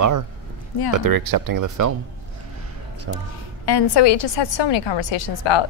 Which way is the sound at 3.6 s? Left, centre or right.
Left.